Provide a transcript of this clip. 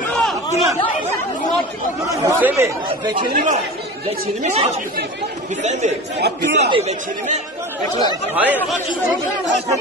Hüseyin Bey, vekilimi çekiyorsunuz. Hüseyin Bey, Hüseyin Bey vekilimi. Hayır.